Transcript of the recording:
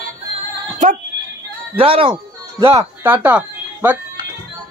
जा रहा हूँ, जा टाटा बक।